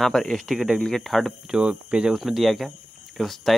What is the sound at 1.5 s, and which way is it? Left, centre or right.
Speech, right.